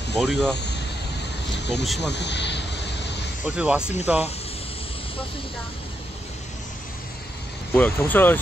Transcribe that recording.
머리가 너무 심한데? 어쨌든 왔습니다. 그렇습니다. 뭐야, 경찰.